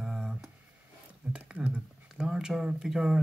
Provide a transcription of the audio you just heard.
A little bit larger, bigger.